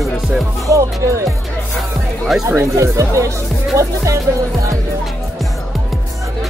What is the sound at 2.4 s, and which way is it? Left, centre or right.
Speech, right.